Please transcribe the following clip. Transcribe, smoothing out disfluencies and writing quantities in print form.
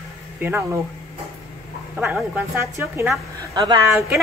Phía lòng nồi. Các bạn có thể quan sát trước khi nắp. Và cái